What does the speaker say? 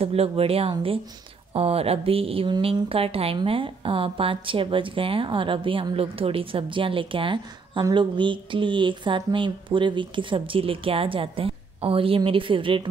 सब लोग बढ़िया होंगे। और अभी इवनिंग का टाइम है, 5-6 बज गए हैं और अभी हम लोग थोड़ी सब्जियां लेके आए हैं। हम लोग वीकली एक साथ में ही पूरे वीक की सब्जी लेके आ जाते हैं। और ये मेरी फेवरेट।